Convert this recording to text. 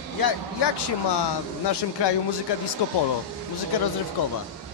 Jak się ma w naszym kraju muzyka disco polo, muzyka rozrywkowa?